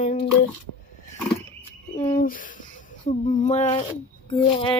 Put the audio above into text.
And my.